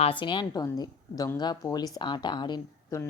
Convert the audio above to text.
హాసిని అంటోంది. దొంగా పోలీస్ ఆట ఆడుతున్న.